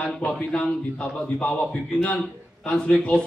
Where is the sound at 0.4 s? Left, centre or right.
Centre.